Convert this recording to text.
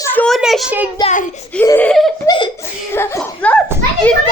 Şöyle eşekler. Lan.